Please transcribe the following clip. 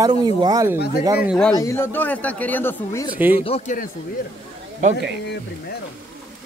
Llegaron igual, llegaron igual. Ahí los dos están queriendo subir. Sí. Los dos quieren subir. Ok. Primero.